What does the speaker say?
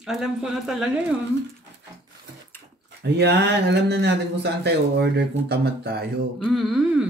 Alam ko na talaga yun. Ayan, alam na natin kung saan tayo order kung tamad tayo.